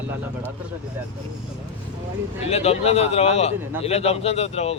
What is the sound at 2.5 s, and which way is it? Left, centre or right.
A man's voice, left.